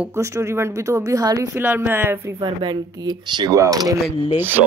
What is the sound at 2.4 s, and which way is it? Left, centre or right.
Speech, right.